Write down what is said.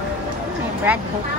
May bread hook.